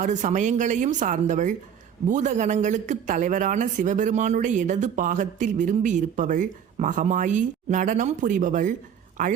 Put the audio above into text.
6 சமயங்களையும் சார்ந்தவள், பூதகணங்களுக்கு தலைவரான சிவபெருமானுடைய இடது பாகத்தில் விரும்பி இருப்பவள், மகமாயி, நடனம் புரிபவள்.